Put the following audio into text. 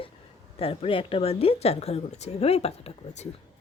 তারপরে একটা বাদ দিয়ে 4 ঘর করেছি। এইভাবেই পাতাটা করেছি।